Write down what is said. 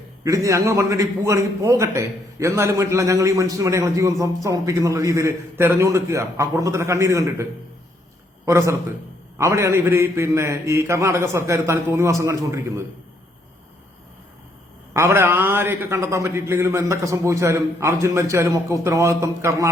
ഇടിഞ്ഞ് ഞങ്ങൾ മണ്ണടി പോവുകയാണെങ്കിൽ പോകട്ടെ, എന്നാലും വേണ്ടില്ല ഞങ്ങൾ ഈ മനുഷ്യന് വേണ്ടി ഞങ്ങൾ ജീവൻ സമർപ്പിക്കുന്നുള്ള രീതിയിൽ തെരഞ്ഞുകൊണ്ടിരിക്കുക ആ കുടുംബത്തിന്റെ കണ്ണീര് കണ്ടിട്ട് ഓരോ സ്ഥലത്ത്. അവിടെയാണ് ഇവർ പിന്നെ ഈ കർണാടക സർക്കാർ തനി തോന്നിവാസം കാണിച്ചുകൊണ്ടിരിക്കുന്നത്. അവിടെ ആരെയൊക്കെ കണ്ടെത്താൻ പറ്റിയിട്ടില്ലെങ്കിലും എന്തൊക്കെ സംഭവിച്ചാലും അർജുൻ മരിച്ചാലും ഒക്കെ ഉത്തരവാദിത്വം.